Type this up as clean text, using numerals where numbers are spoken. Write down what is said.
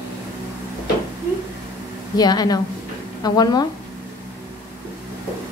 Yeah, I know. And one more.